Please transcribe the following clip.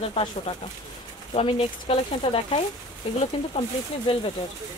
500 টাকা। তো আমি নেক্সট কালেকশনটা দেখাই। এগুলো কিন্তু কমপ্লিটলি ভেলভেটের।